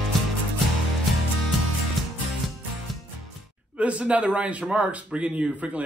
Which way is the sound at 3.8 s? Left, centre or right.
Right.